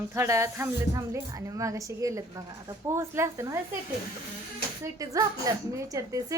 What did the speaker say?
थोडा वेळ थांबले थांबले आणि मागाशी गेलेत बघा. आता पोहोचले असते ना. होय सेटे, सेटे झोपल्यात. मी विचारते.